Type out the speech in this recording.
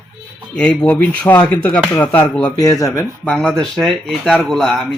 এই ববিন সহ কিন্তু আপনারা তারগুলা পেয়ে যাবেন। বাংলাদেশে এই তারগুলা আমি